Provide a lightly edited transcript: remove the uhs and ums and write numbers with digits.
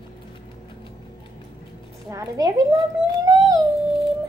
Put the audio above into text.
It's not a very lovely name.